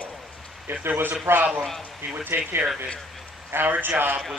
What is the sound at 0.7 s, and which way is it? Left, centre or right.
A man's voice, right.